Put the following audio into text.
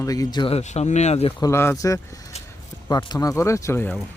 আমাদের গির্জাঘরের সামনে আজ খোলা আছে, প্রার্থনা করে চলে যাব।